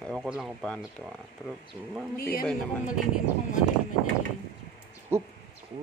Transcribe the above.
Ewan ko lang kung paano to ah. Pero matibay Hindi yan, mukhang naman. Malinis, mukhang ano naman yan eh. Oop!